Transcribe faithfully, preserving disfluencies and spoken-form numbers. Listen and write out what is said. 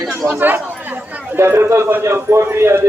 இந்த ட்ரிப்பு கொஞ்சம் போற்றி அது.